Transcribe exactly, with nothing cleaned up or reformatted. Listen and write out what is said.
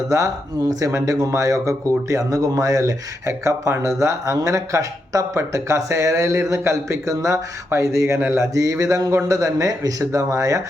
Cement കുമ്മായമൊക്കെ കൂട്ടി, അന്ന് കുമ്മായമല്ലേ ഒക്കെ പണിത, അങ്ങനെ കഷ്ടപ്പെട്ട് കസേരയിലിരുന്ന് കൽപ്പിക്കുന്ന വൈദികനല്ല, ജീവിതം കൊണ്ട് തന്നെ വിശുദ്ധമായ.